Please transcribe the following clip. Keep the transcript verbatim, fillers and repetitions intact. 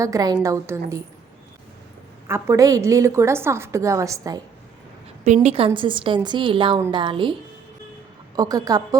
Grind అవుతుంది. అప్పుడే ఇడ్లీలు కూడా సాఫ్ట్గా వస్తాయి. పిండి కన్సిస్టెన్సీ ఇలా ఉండాలి. ఒక కప్పు.